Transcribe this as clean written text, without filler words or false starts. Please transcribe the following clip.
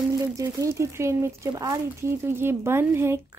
हम लोग देख रही थी ट्रेन में, जब आ रही थी तो ये बन है।